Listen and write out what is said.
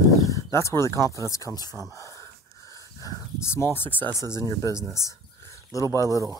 That's where the confidence comes from. Small successes in your business, little by little.